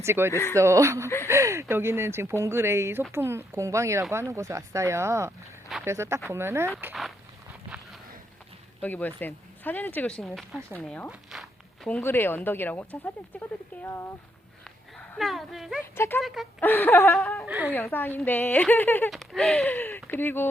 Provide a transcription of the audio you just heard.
찍어야 됐어. 여기는 지금 봉그레이 소품 공방이라고 하는 곳에 왔어요. 그래서 딱 보면은 여기 뭐야 쌤? 사진을 찍을 수 있는 스팟이네요. 봉그레이 언덕이라고. 자, 사진 찍어드릴게요. 하나, 둘, 셋. 찰칵. 동영상인데. 그리고.